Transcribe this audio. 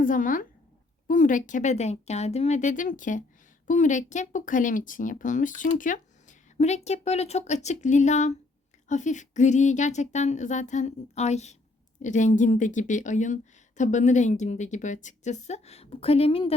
Zaman bu mürekkebe denk geldim ve dedim ki bu mürekkep bu kalem için yapılmış. Çünkü mürekkep böyle çok açık lila, hafif gri, gerçekten zaten ay renginde gibi, ayın tabanı renginde gibi açıkçası. Bu kalemin de